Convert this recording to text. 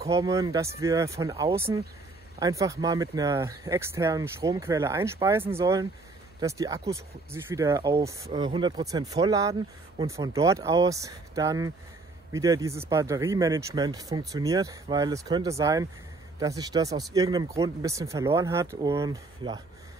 Bekommen, dass wir von außen einfach mal mit einer externen Stromquelle einspeisen sollen, dass die Akkus sich wieder auf 100% vollladen und von dort aus dann wieder dieses Batteriemanagement funktioniert, weil es könnte sein, dass sich das aus irgendeinem Grund ein bisschen verloren hat und ja,